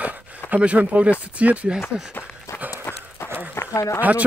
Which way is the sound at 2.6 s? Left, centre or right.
Right.